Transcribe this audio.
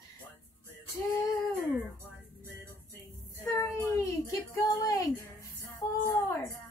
2, 3, keep going. 4.